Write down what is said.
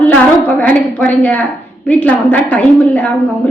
எல்லாரும் இப்போ வேலைக்கு போகிறீங்க, வீட்டில் வந்தால் டைம் இல்லை, அவங்கவுங்க.